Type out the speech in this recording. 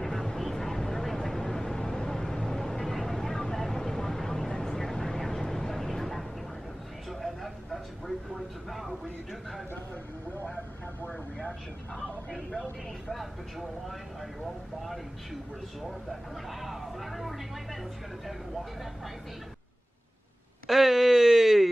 Weight. I literally was like, and then I went down, but I've only gone down because I was scared of my reaction. So I need to come back if you want to do it. So, and that's a great point to make. But when you do Kybella, you will have a temporary reaction. Oh, okay. You're melting fat, but you're relying on your own body to resorb that. Wow. Every morning like this. So it's going to take a while. Is that pricey? Hey!